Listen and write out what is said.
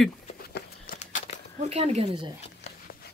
What kind of gun is that?